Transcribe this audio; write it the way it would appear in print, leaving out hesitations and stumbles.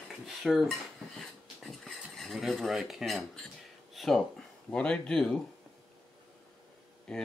Conserve whatever I can. So what I do